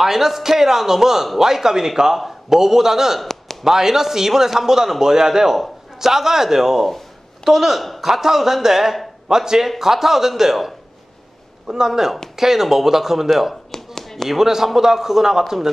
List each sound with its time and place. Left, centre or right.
0.0 s a man's voice: centre
3.2 s a sound: centre
3.6 s a man's voice: centre
11.6 s a man's voice: right